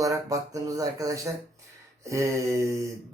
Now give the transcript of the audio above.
Olarak baktığımızda arkadaşlar.